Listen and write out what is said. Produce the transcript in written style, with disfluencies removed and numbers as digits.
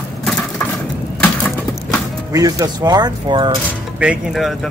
We use the sward for baking the